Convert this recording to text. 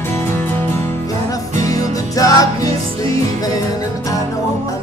And I feel the darkness leaving, and I know.